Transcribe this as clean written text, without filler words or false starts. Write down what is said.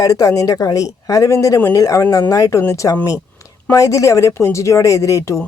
അടുത്താ നിന്റെ കളി. അരവിന്ദിന് മുന്നിൽ അവൻ നന്നായിട്ടൊന്ന് ചമ്മി. മൈഥിലി അവരെ പുഞ്ചിരിയോടെ എതിരേറ്റു.